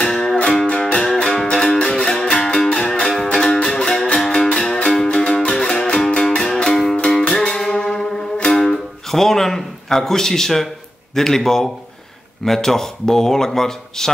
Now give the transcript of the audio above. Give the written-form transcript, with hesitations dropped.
Gewoon een akoestische Diddley Bow met toch behoorlijk wat